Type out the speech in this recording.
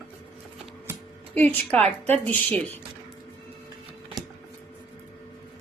3 kart da dişil.